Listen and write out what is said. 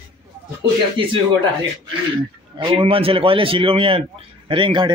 अब मान्छेले कहिले सिलगढी यहाँ रेङ काट्यो।